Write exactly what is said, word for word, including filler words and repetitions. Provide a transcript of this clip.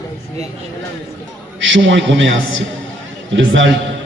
সময় কমে আসছে, রেজাল্ট।